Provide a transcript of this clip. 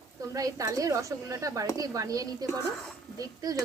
তোমরা এই তালের রসগোল্লাটা বাড়িতেই বানিয়ে নিতে পারো, দেখতেও।